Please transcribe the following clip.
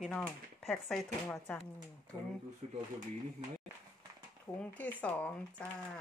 พี่น้อง แพ็คใส่ถุงแล้วจ้ะ ถุง Warum tust du da so wenig rein? ถุงที่สองจ้า